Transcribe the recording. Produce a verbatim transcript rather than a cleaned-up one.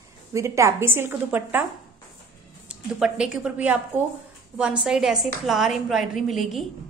With tabby silk दुपट्टा। दुपट्टे के ऊपर भी आपको वन साइड ऐसे फ्लावर एम्ब्रॉयडरी मिलेगी।